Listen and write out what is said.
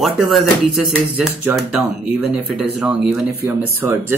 Whatever the teacher says, just jot down, even if it is wrong, even if you are misheard.